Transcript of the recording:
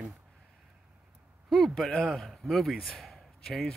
Whew, but movies changed.